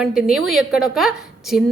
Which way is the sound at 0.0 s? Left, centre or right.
Centre.